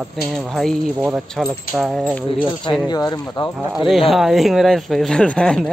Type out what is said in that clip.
आते हैं भाई, बहुत अच्छा लगता है, वीडियो अच्छे के बारे में बताओ। हाँ, अरे हाँ, एक मेरा स्पेशल फैन है।